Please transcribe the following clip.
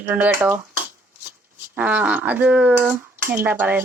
കേട്ടോ. അത് എന്താ പറയുന്നത്?